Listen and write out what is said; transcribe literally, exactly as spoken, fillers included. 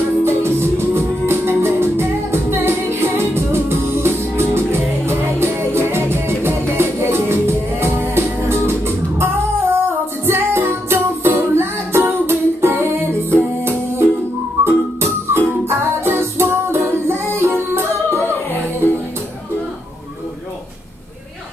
Face and let everything hang loose. Yeah, yeah, yeah, yeah, yeah, yeah, yeah, yeah, yeah, yeah. Oh, today I don't feel like doing anything. I just wanna lay in my bed.